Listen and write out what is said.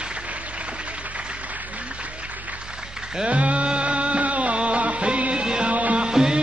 يا وحيد يا وحيد.